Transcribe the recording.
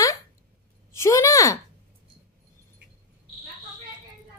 सोना।